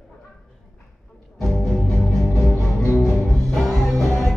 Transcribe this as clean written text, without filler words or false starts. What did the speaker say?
I like.